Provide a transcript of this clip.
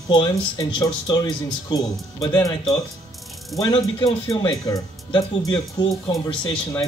Poems and short stories in school, but then I thought, why not become a filmmaker? That will be a cool conversation.